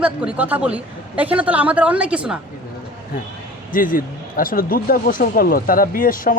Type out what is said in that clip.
করি, কথা বলি, এখানে তো আমাদের অন্যায় কিছু না। হ্যাঁ, জি জি, আসলে দুধ গোসল করলো তারা বিয়ের সময়।